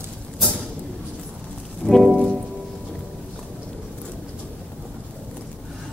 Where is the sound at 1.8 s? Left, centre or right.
Left.